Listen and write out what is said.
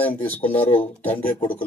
తీసుకున్నారు తండ్రి కొడుకులు.